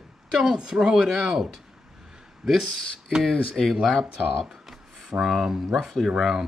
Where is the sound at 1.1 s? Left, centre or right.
Centre.